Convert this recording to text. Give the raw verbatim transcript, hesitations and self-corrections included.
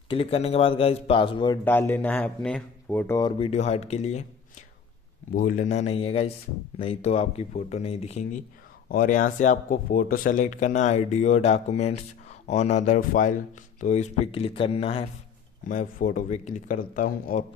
Click करने के बाद गाइस पासवर्ड डाल लेना है अपने फ़ोटो और वीडियो हाइड के लिए, भूलना नहीं है गाइस, नहीं तो आपकी फ़ोटो नहीं दिखेंगी। और यहाँ से आपको फ़ोटो सेलेक्ट करना है, audio, documents on other file, तो इस पर क्लिक करना है। मैं फ़ोटो पे क्लिक करता हूँ और।